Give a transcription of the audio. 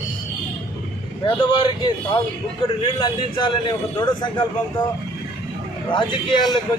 పేదవారికి గుక్కెడు నీళ్లు అందించాలనే ఒక దృఢ సంకల్పంతో రాజకీయాల్లోకి.